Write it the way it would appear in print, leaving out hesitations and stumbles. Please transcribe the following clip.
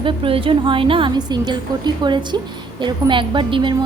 প্রয়োজন হয় না, আমি সিঙ্গেল কোটই করেছি। এরকম একবার ডিমের।